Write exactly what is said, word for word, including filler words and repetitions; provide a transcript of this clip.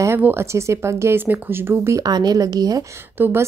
है वो अच्छे से पक गया, इसमें खुशबू भी आने लगी है। तो बस।